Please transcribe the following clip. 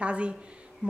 Là gì?